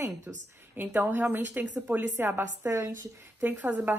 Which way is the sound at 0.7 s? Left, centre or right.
Right.